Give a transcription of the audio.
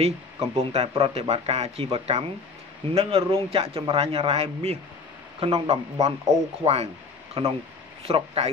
នេះកំពុងតែប្រតិបត្តិការអាជីវកម្មនិងរោងចក្រចម្រាញ់រ៉ែមាសក្នុងតំបន់អូខ្វាងក្នុងស្រុកកែវ។